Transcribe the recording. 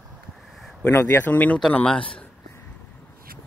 Buenos días, un minuto nomás.